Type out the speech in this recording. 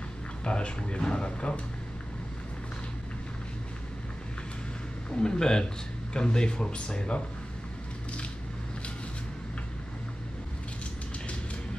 نقطعها شوية بحال هكا، ومن بعد كنضيفوا البصيله.